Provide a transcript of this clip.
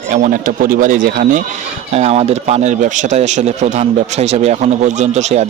এমন একটা পরিবারে যেখানে আমাদের পানের ব্যবসাটাই আসলে প্রধান ব্যবসা হিসাবে এখনো পর্যন্ত সেই।